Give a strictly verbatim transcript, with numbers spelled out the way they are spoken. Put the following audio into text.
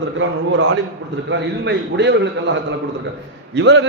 கொடுத்திருக்கிறான், ஒவ்வொரு ஆலிமுக்கு கொடுத்திருக்கிறான், இல்மை உடையவர்களுக்கு அல்லாஹ் தஆலா கொடுத்திருக்கிறான். இவர்கள்.